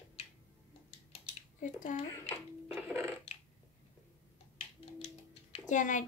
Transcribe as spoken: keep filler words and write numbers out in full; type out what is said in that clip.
Get that. Yeah, and I